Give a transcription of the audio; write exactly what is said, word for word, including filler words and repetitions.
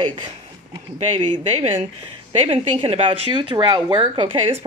Like, baby, they've been they've been thinking about you throughout work, okay? This